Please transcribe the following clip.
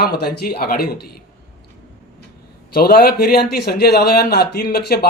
मतांची आघाडी होती. 14व्या फेरीअंती संजय जाधव यांना 3 लक्ष.